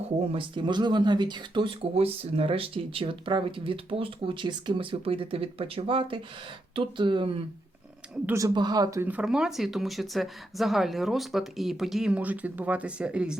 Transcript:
Нерухомості, можливо, навіть хтось когось нарешті чи відправить в відпустку, чи з кимось ви поїдете відпочивати. Тут дуже багато інформації, тому що це загальний розклад і події можуть відбуватися різні.